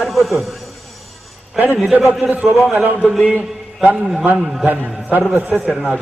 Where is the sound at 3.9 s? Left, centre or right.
Centre.